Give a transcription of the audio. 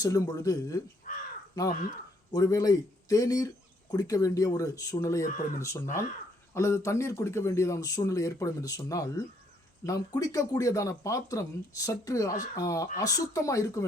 செல்லும் பொழுது நாம் ஒருவேளை தேநீர் குடிக்க வேண்டிய ஒரு சூழ்நிலை ஏற்படும் என்று சொன்னால், அல்லது தண்ணீர் குடிக்க வேண்டியதான சூழ்நிலை ஏற்படும் என்று சொன்னால், நாம் குடிக்கக்கூடியதான பாத்திரம் சற்று அசுத்தமாக இருக்கும்.